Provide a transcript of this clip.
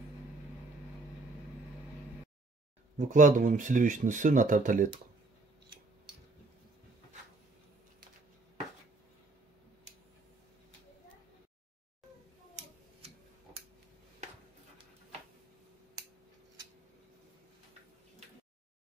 Выкладываем сливочный сыр на тарталетку.